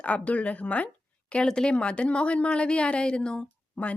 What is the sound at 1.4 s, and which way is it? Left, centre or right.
A woman's voice, centre.